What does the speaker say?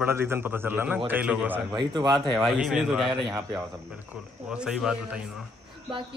बड़ा रीज़न पता चल रहा है ना कई लोगों से। वही तो बात है भाई, इसलिए तो जा रहे यहाँ पे आओ सब। बिल्कुल, बहुत सही बात बताई उन्होंने। बाकी।